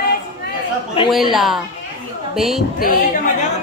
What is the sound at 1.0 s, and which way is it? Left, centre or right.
Speech, left.